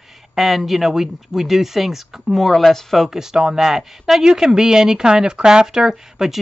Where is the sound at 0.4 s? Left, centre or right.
Centre.